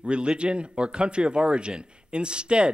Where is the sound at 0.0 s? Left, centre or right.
Right.